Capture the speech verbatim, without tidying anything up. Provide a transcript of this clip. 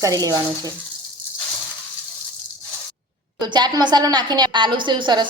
કરી લેવાનું છે. તો ચાટ મસાલો નાખીને આલુ સેવ સરસ.